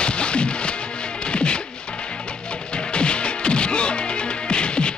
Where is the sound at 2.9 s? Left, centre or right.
Left.